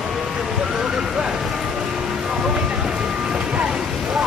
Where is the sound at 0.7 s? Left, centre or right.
Centre.